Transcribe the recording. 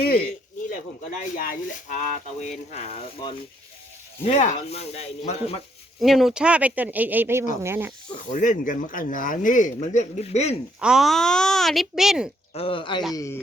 นี่แหละผมก็ได้ยายนี่แหละพาตะเวนหาบอล เนี่ย บอลมั่งได้นี่ มัน เนี่ยหนูชอบไอ้ต้นไอ้พวกเนี้ยเนี่ย เขาเล่นกันมากันนานนี่ มันเรียกริบบิ้น อ๋อริบบิ้น เออไอ